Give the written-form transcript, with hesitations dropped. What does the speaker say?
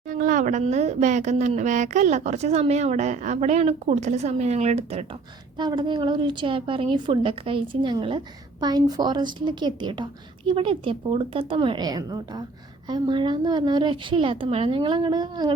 ഞങ്ങൾ അവിടെ നിന്ന് വേഗം തന്നെ, വേഗമല്ല, കുറച്ച് സമയം അവിടെയാണ് കൂടുതൽ സമയം ഞങ്ങൾ എടുത്തത് കേട്ടോ. അപ്പോൾ അവിടെ നിന്ന് ഞങ്ങൾ ഒരു ഉച്ചയായപ്പോൾ ഇറങ്ങി ഫുഡൊക്കെ കഴിച്ച് ഞങ്ങൾ പൈൻ ഫോറസ്റ്റിലേക്ക് എത്തി കേട്ടോ. ഇവിടെ എത്തിയപ്പോൾ ഒടുക്കത്തെ മഴയായിരുന്നു കേട്ടോ. ആ മഴ എന്ന് പറഞ്ഞാൽ ഒരു രക്ഷയില്ലാത്ത മഴ. ഞങ്ങളങ്ങോട്ട്